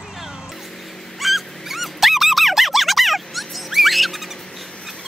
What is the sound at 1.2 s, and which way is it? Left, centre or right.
Dog, centre.